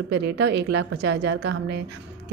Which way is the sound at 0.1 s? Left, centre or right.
Right.